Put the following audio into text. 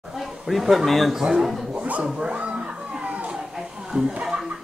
What are you putting me into?